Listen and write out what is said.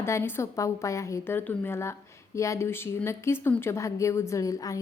आणि सोपा उपाय आहे. तर तुम्हाला या दिवशी नक्कीच तुमचे भाग्य उजळेल आणि.